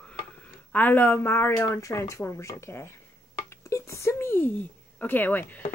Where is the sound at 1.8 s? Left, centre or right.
Left.